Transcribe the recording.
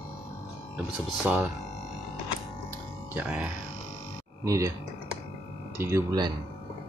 Dah besar-besar lah. Sekejap eh. Ni dia. 3 bulan.